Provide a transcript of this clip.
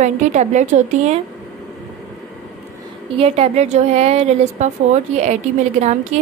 20 tablets होती हैं। ये टैबलेट जो है रेलिस्पा फोर्ट, ये 80 मिलीग्राम की।